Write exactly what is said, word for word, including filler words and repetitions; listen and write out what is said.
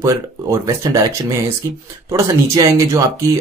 ऊपर और western direction में है इसकी। थोड़ा सा नीचे आएंगे जो आपकी।